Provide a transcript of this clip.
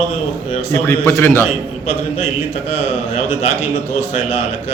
20ರಿಂದ. 20ರಿಂದ ಇಲ್ಲಿ ತನಕ ಯಾವುದೇ ದಾಖಲೆಯನ್ನು ತೋರಿಸ್ತಾ ಇಲ್ಲ, ಲೆಕ್ಕ.